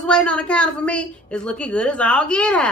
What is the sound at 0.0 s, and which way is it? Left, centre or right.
A woman's voice, centre.